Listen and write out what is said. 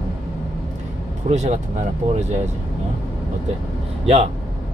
포르쉐 같은 거 하나 벌어줘야지. 어? 어때? 야!